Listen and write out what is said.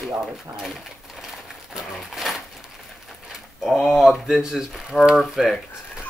All the time. Uh-oh. Oh, this is perfect.